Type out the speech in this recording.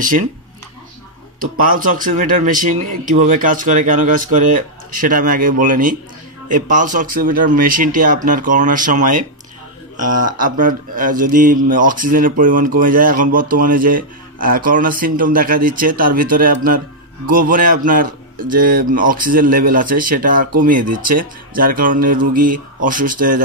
Machine. তো pulse oximeter machine কীভাবে কাজ করে, কেন কাজ করে সেটা আমি আগে বলে নিই। এই পালস অক্সিমিটার মেশিনটি আপনার করোনার সময় আপনার যদি অক্সিজেনের পরিমাণ কমে যায়, এখন বর্তমানে যে করোনা সিমটম দেখা দিচ্ছে তার ভিতরে আপনার গোপনে আপনার যে অক্সিজেন লেভেল আছে সেটা কমিয়ে দিচ্ছে, যার কারণে রুগী অসুস্থ হয়ে।